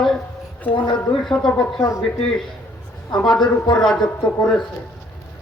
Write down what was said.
175 বছর ব্রিটিশ আমাদের উপর রাজত্ব করেছে।